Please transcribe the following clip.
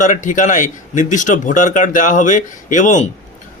ঠিকানায় নির্দিষ্ট voter card দেওয়া হবে এবং।